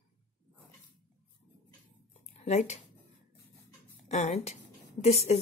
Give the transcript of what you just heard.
right? And this is